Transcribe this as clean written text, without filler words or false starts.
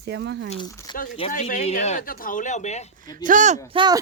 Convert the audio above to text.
เสียมาให้ เจ้าสิใส่ไปเฮ็ดหยัง เจ้าเฒ่าแล้วแหม เธอเฒ่า